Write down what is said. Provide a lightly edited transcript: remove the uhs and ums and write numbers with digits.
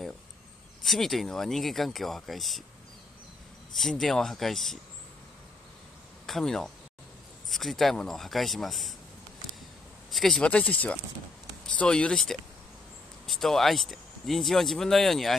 罪というのは人間関係を破壊し、神殿を破壊し、神の作りたいものを破壊します。しかし私たちは人を許して、人を愛して、隣人を自分のように愛